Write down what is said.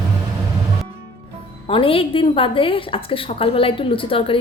অনেক দিন বাদে আজকে সকালবেলা একটু লুচি তরকারি।